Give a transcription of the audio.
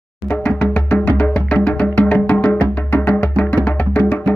(no speech)